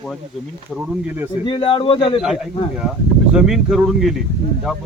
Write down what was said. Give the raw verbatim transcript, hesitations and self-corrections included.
कोणाची जमीन खरडून गेली असेल, गेले आडवं झाले. ऐ- ऐकून घ्या, जमीन खरडून गेली त्या.